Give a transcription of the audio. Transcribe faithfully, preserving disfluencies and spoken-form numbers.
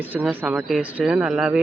டேஸ்ட்டுங்க, செம டேஸ்ட்டு நல்லாவே.